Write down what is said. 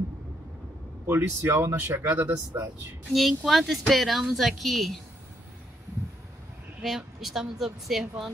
Policial na chegada da cidade. E enquanto esperamos aqui, estamos observando.